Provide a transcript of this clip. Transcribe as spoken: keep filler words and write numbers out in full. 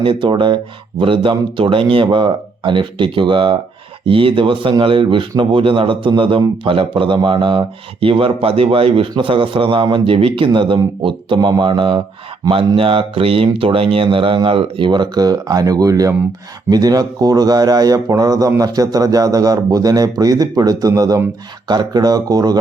പ്രാധാന്യത്തോടെ വ്രതം തുടങ്ങിയവ അനുഷ്ഠിക്കുക. ഈ ദിവസങ്ങളിൽ വിഷ്ണുപൂജ നടത്തുന്നതും ഫലപ്രദമാണ്. ഇവർ പതിവായി വിഷ്ണു സഹസ്രനാമം ജപിക്കുന്നതും ഉത്തമമാണ്. മഞ്ഞ, ക്രീം തുടങ്ങിയ നിറങ്ങൾ ഇവർക്ക് ആനുകൂല്യം. മിഥുനക്കൂറുകാരായ പുണർതം നക്ഷത്ര ജാതകർ ബുധനെ പ്രീതിപ്പെടുത്തുന്നതും കർക്കിടകക്കൂറുകാർ.